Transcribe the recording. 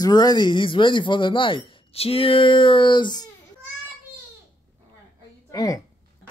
He's ready. He's ready for the night. Cheers.